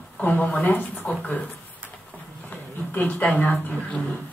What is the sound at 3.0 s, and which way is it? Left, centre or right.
Speech, left.